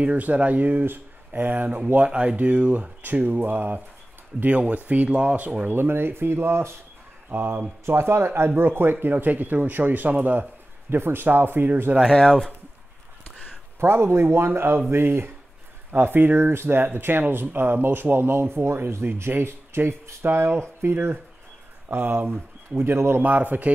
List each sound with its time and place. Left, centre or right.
0.0 s speech: right
2.0 s speech: right
3.0 s speech: right
5.7 s speech: right
7.2 s speech: right
7.8 s speech: right
9.0 s speech: right
11.0 s speech: right
12.2 s speech: centre
13.7 s speech: right
15.9 s speech: right
23.2 s speech: right